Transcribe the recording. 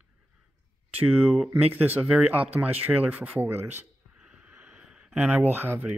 to make this a very optimized trailer for four-wheelers. And I will have video.